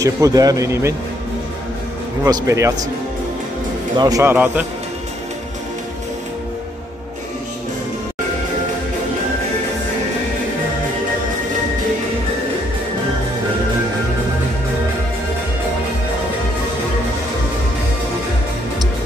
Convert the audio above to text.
Început de aia nu-i nimeni. Nu vă speriați. Dar așa arată.